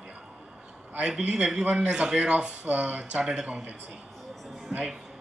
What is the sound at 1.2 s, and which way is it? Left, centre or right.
Speech, centre.